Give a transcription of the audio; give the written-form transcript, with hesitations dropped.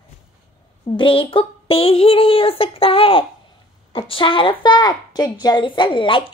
Brain को pen ही नहीं हो सकता है। अच्छा है ना फैक्ट? तो जल्दी से लाइक।